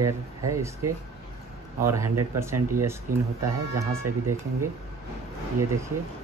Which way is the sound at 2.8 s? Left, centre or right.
Centre.